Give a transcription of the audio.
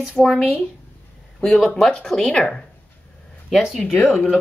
For me? Well, you look much cleaner. Yes, you do. You look